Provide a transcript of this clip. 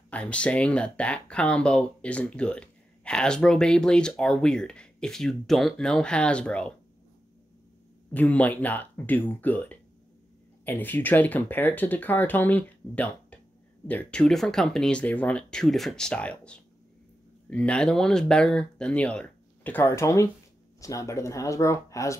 I'm saying that that combo isn't good. Hasbro Beyblades are weird. If you don't know Hasbro, you might not do good. And if you try to compare it to TakaraTomy, don't. They're two different companies. They run at two different styles. Neither one is better than the other. TakaraTomy, it's not better than Hasbro.